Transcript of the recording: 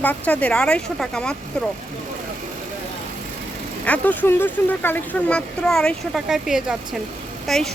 বাচ্চাদের 250 টাকা মাত্র। এত সুন্দর সুন্দর কালেকশন মাত্র 250 টাকায় পেয়ে যাচ্ছেন। তাই।